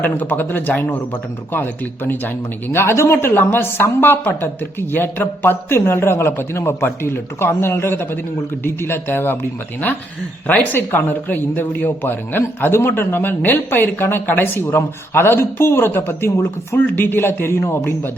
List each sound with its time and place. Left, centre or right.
0.0 s speech: left
2.7 s speech: left